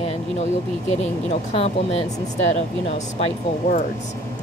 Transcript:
And, you know, you'll be getting, you know, compliments instead of, you know, spiteful words.